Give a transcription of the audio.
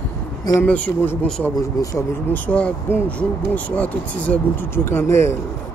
Medam, mesye, bonjou, bonswa, bonjou, bonswa, bonjou, bonswa, bonjou, bonswa, tout ti zèboul, tout djokannèl.